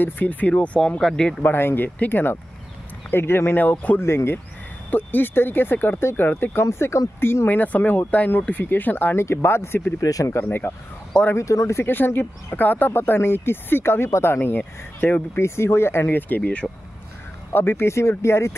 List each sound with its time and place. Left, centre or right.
0.0 s speech: left
0.7 s speech: centre
1.4 s speech: left
4.0 s speech: left
4.9 s speech: left
6.6 s speech: left
7.4 s speech: left
9.2 s speech: left
11.3 s speech: left
11.8 s speech: left
15.3 s speech: left
17.5 s speech: left